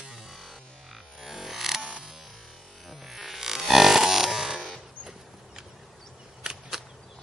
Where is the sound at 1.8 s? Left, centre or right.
Right.